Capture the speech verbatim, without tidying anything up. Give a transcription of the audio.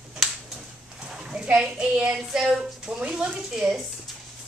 Okay, and so when we look at this,